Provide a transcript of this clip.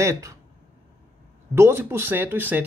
12% e